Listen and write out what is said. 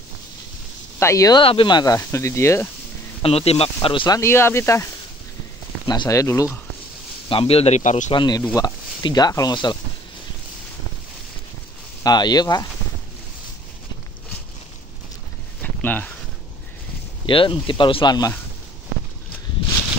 Tak ieu abi mah tah nu di dieu. Anu timbak Pak Ruslan ieu abdi tah. Nah, saya dulu ngambil dari Pak Ruslan nih 2, 3 kalau nggak salah. Ah, iya Pak. Nah, ya ti Pak Ruslan mah.